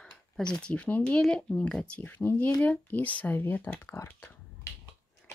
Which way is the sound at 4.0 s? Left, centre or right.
Left.